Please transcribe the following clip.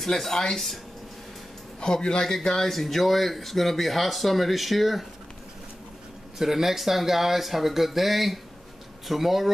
Less ice. Hope you like it, guys. Enjoy it. It's gonna be a hot summer this year. Till the next time, guys, have a good day. Tomorrow.